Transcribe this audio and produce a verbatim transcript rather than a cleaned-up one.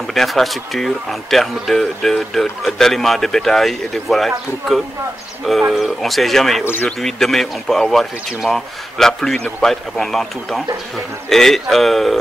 D'infrastructures, en termes de, de, de, d'aliments de bétail et de volailles pour que euh, on ne sait jamais, aujourd'hui, demain, on peut avoir effectivement, la pluie ne peut pas être abondante tout le temps. Et euh,